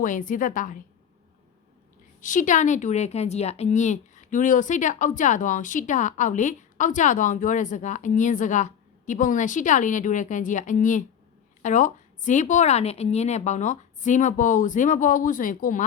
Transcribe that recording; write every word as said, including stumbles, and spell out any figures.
ဝယ်ရင်ဈေးသက်သာတယ်ရှိတာနဲ့တူတဲ့ခန်းကြီးကအငြင်းလူတွေကိုစိတ်ဓာတ်အောက်ကျသွားအောင်ရှိတာအောက်လေအောက်ကျသွားအောင်ပြောတဲ့စကားအငြင်းစကားဒီပုံစံရှိတာလေးနဲ့တူတဲ့ခန်းကြီးကအငြင်းအဲ့တော့ဈေးပေါ်တာနဲ့အငြင်းနဲ့ပေါင်းတော့ဈေးမပေါ်ဘူးဈေးမပေါ်ဘူးဆိုရင်ကို့မှာ။